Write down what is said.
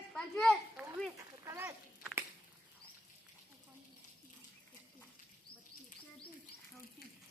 25, 26, 27. 31, 32, 33, 34.